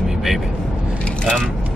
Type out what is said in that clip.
Me, baby.